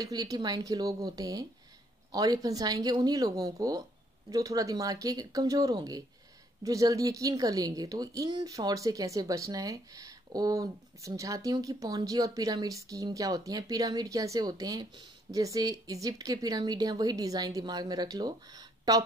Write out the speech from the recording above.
Calculative mind के लोग होते हैं और ये फंसाएंगे उन्हीं लोगों को जो थोड़ा दिमाग के कमज़ोर होंगे, जो जल्दी यकीन कर लेंगे। तो इन फ्रॉड से कैसे बचना है वो समझाती हूँ कि पॉन्जी और पिरामिड स्कीम क्या होती हैं। पिरामिड कैसे होते हैं, जैसे इजिप्ट के पिरामिड हैं वही डिज़ाइन दिमाग में रख लो। टॉप।